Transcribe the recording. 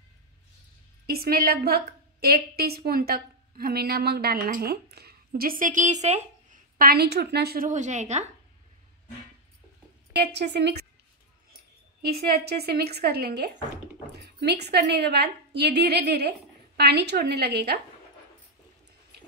इसमें लगभग 1 टीस्पून तक हमें नमक डालना है, जिससे कि इसे पानी छूटना शुरू हो जाएगा। इसे अच्छे से मिक्स कर लेंगे। मिक्स करने के बाद ये धीरे धीरे पानी छोड़ने लगेगा।